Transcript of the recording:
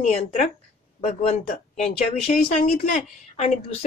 नियंत्रक भगवंत यांच्याविषयी सांगितलंय आणि दुसरं.